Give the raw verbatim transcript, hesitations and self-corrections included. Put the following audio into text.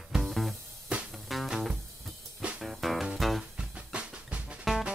(no speech)